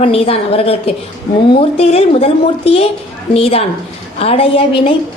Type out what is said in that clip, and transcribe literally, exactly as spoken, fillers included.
நீதான். அவர்களுக்கு மும்மூர்த்திகளில் முதல் மூர்த்தியே நீதான். அடைய வினை.